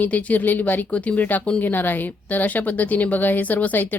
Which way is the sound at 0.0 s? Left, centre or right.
Left.